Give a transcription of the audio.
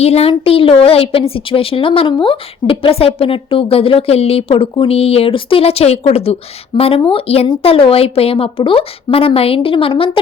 ఇలాంటి లో అయిపోయిన సిచ్యువేషన్లో మనము డిప్రెస్ అయిపోయినట్టు గదిలోకి వెళ్ళి పడుకుని ఏడుస్తూ ఇలా చేయకూడదు. మనము ఎంత లో అయిపోయాం అప్పుడు మన మైండ్ని మనం అంత.